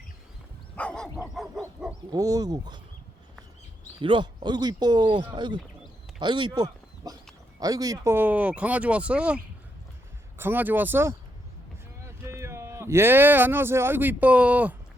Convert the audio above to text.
어이구, 이리 와. 아이고 이뻐. 아이고, 아이고 이뻐. 아이고 이뻐. 강아지 왔어? 강아지 왔어? 안녕하세요. 예, 안녕하세요. 아이고 이뻐.